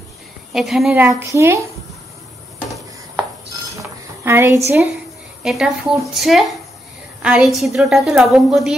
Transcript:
এখানে রাখি। আর এই যে এটা ফুটছে, আর এই ছিদ্রটাকে লবঙ্গ দিয়ে।